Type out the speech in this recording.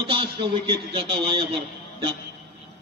Rohtas का wicket जाता हुआ यहाँ पर।